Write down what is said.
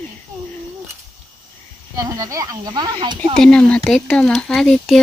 Thế nào mà tới tao mà phá đi tiêu.